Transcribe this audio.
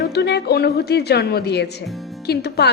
নতুন এক অনুভূতির জন্ম দিয়েছে। কিন্তু।